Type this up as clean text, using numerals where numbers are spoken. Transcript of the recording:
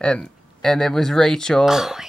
And it was Rachel. Oh.